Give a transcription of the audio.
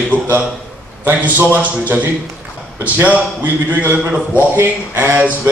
Gupta. Thank you so much, Richa ji. But here we'll be doing a little bit of walking as well.